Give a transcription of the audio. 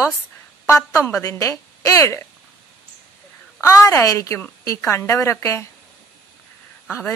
19:7. ആരായിരിക്കും ഈ കണ്ടവരൊക്കെ?